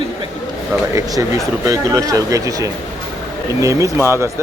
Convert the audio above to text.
बघा, 120 रुपये किलो शेवग्याची शेंग. ही नेहमीच महाग असते.